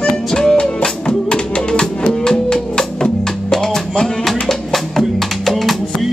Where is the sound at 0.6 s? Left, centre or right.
Left.